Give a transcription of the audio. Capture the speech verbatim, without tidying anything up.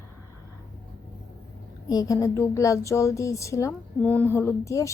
এখানে দু গ্লাস জল দিয়েছিলাম, নুন হলুদ দিয়ে।